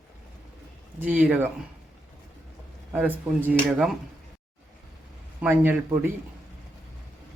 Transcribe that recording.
ജീരകം, അര സ്പൂൺ ജീരകം, മഞ്ഞൾപ്പൊടി.